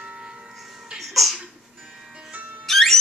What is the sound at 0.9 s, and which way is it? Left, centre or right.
Music, centre.